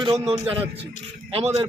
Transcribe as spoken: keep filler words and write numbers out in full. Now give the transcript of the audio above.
অভিনন্দন জানাচ্ছি। আমাদের।